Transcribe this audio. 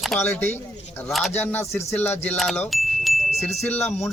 Municipality Rajanna Sircilla జిల్లాలో సిరిసిల్ల.